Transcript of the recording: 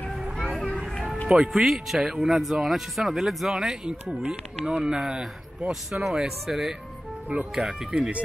Poi qui c'è una zona, ci sono delle zone in cui non possono essere bloccati, quindi se